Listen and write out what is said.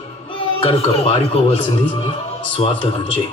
కనుక పారిపోవాల్సింది స్వార్థం నుంచే.